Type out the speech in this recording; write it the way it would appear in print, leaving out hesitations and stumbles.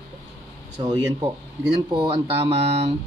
So, yan po. Ganyan po ang tamang